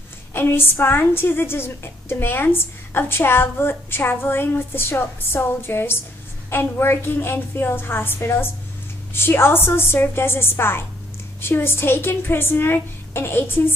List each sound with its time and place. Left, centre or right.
0.3 s a woman's voice: left